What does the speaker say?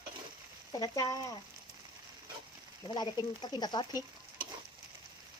เสร็จแล้วจ้า เดี๋ยวเวลาจะกินก็กินกับซอสพริก